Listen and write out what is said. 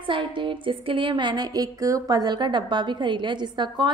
Excited, जिसके लिए मैंने एक पजल का डब्बा भी खरीद लिया जिसका कॉस्ट।